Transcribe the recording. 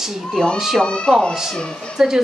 市场上古性，这就是。